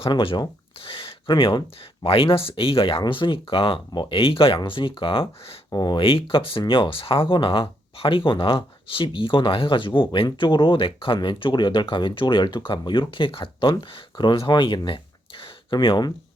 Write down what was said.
하는 거죠. 그러면 마이너스 a가 양수니까 뭐 a가 양수니까 a 값은요 4거나 8이거나 12거나 해가지고 왼쪽으로 4칸, 왼쪽으로 8칸, 왼쪽으로 12칸 뭐 이렇게 갔던 그런 상황이겠네. 그러면